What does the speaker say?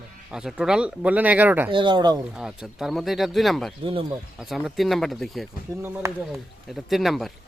আচ্ছা, টোটাল বললেন 11টা। 11টা গরু। আচ্ছা, তার মধ্যে এটা 2 নাম্বার। 2 নম্বর। আচ্ছা, আমরা 3 নাম্বারটা দেখি এখন। 3 নম্বর এটা ভাই। এটা 3 নাম্বার।